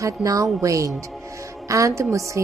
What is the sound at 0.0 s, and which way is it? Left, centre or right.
A woman's voice, right.